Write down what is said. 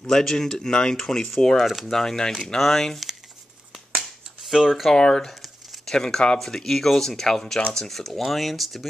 Legend 924 out of 999. Filler card. Kevin Kolb for the Eagles and Calvin Johnson for the Lions. Did we